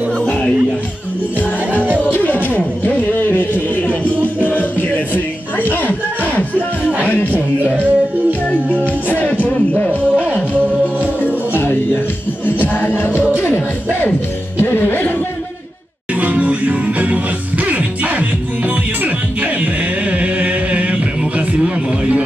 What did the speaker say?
Aya. Kila tu, kile kile sing. Ani tumdo. Sere tumdo. Aya. Kile, kile, weka mkono mbele. Mukasi wa moyo.